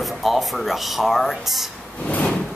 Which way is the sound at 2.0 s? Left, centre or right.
Centre.